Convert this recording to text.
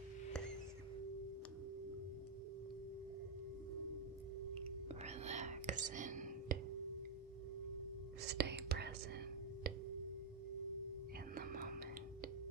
Relax and stay present in the moment.